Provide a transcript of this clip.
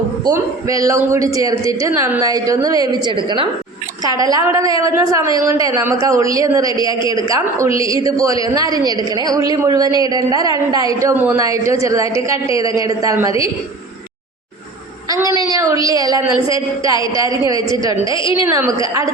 ഉപ്പും വെള്ളവും കൂടി ചേർത്തിട്ട് നന്നായിട്ടൊന്ന് വേവിച്ചെടുക്കണം. കടല അവിടെ വേവുന്ന സമയം കൊണ്ടേ നമുക്ക് ആ ഉള്ളി ഒന്ന് റെഡിയാക്കി എടുക്കാം. ഉള്ളി ഇതുപോലെ ഒന്ന് അരിഞ്ഞെടുക്കണേ. ഉള്ളി മുഴുവൻ ഇടണ്ട, രണ്ടായിട്ടോ മൂന്നായിട്ടോ ചെറുതായിട്ട് കട്ട് ചെയ്തങ്ങ് എടുത്താൽ മതി. അങ്ങനെ ഞാൻ ഉള്ളിയെല്ലാം നല്ല സെറ്റായിട്ട് അരിഞ്ഞ് വെച്ചിട്ടുണ്ട്. ഇനി നമുക്ക് അടുത്ത